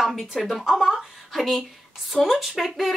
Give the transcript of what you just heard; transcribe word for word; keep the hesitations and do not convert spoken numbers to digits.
Bitirdim ama hani sonuç bekleyerek.